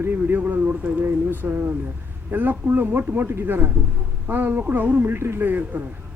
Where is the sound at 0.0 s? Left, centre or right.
Right.